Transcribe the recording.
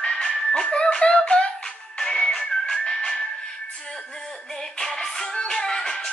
Okay.